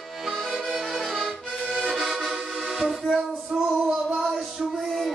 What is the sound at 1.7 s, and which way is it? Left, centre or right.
Accordion, left.